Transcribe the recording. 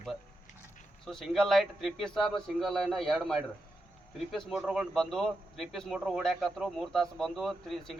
So single light three piece ಮತ್ತು single line ಎರಡು ಮಾಡ್ರಿ. ತ್ರೀ ಪೀಸ್ ಮೋಟ್ರ್ಗಳು ಬಂದು, three piece motor ಹೊಡ್ಯಾಕತ್ರು 3 ತಾಸು ಬಂದು ತ್ರೀ ಸಿಂಗಲ್.